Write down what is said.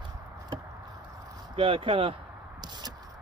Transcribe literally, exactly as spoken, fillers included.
Gotta kinda